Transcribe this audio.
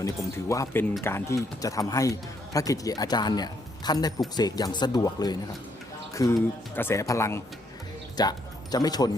นี่ผมถือว่าเป็นการที่จะทำให้พระเกจิอาจารย์เนี่ยท่านได้ปลุกเสกอย่างสะดวกเลยนะครับ คือกระแสพลัง จะไม่ชน